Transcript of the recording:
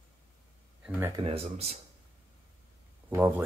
and mechanisms. Lovely.